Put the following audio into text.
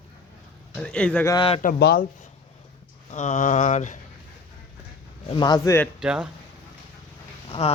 আর এই জায়গায় একটা বাল্ব, আর মাঝে একটা।